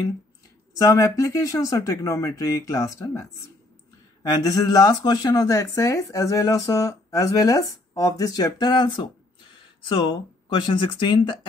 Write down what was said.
Some applications of trigonometry, class 10 maths. And this is last question of the exercise as well as of this chapter also. So question 16, the